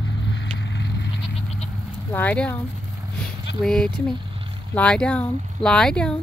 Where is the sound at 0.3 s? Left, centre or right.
Left.